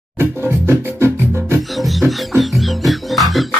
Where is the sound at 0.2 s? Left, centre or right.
Right.